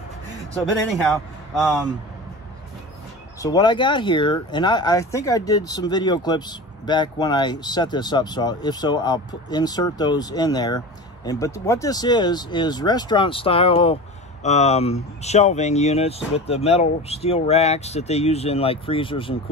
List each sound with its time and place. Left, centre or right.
1.0 s speech: centre
3.3 s speech: centre